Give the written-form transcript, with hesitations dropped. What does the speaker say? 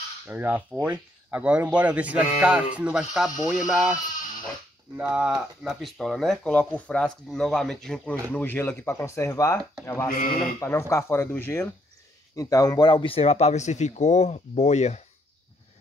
Então já foi. Agora bora ver se vai ficar, se não vai ficar bolha na pistola, né? Coloca o frasco novamente junto no gelo aqui para conservar a vacina, para não ficar fora do gelo. Então bora observar para ver se ficou bolha.